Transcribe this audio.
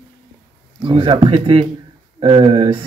Nous a prêté.